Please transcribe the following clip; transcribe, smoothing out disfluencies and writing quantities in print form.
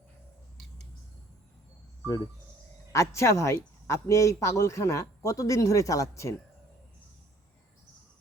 Ready. আচ্ছা ভাই, আপনি এই পাগলখানা কতদিন ধরে চালাচ্ছেন?